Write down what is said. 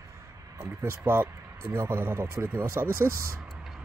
I'm the principal Union Consultant of Truly Kingdom Services.